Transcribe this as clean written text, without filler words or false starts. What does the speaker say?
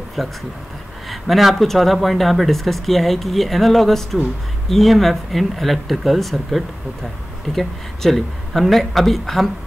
Flux कहलाता है। मैंने आपको चौथा पॉइंट यहाँ पे डिस्कस किया है कि ये analogous to EMF in electrical circuit होता है, ठीक है। चलिए हमने अभी हम